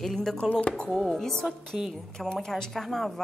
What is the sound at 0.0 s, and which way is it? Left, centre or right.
Speech, centre.